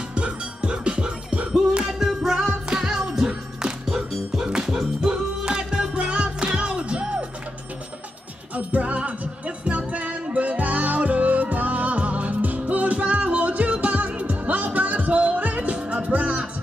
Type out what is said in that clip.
Who let the brats out? Who let the brats out? A brat is nothing without a bun. Hold bra, hold your bun. All brats hold it. A brat.